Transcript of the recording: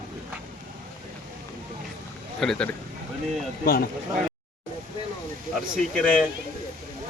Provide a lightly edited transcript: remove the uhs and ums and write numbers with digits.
ತಡಿ ತಡಿ. ಅರಸೀಕೆರೆ.